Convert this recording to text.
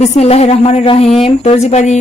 বিসমিল্লাহির রহমানির রহিম। দর্জিবাড়ি।